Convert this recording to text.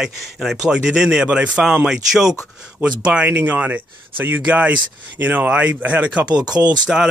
And I plugged it in there, but I found my choke was binding on it. So you guys, you know, I had a couple of cold start.